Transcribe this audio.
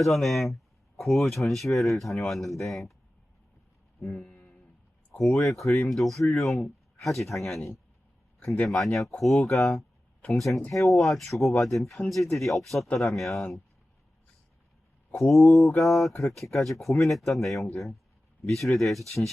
전에 고흐 전시회를 다녀왔는데, 고흐의 그림도 훌륭하지, 당연히. 근데 만약 고흐가 동생 테오와 주고받은 편지들이 없었더라면 고흐가 그렇게까지 고민했던 내용들, 미술에 대해서 진심.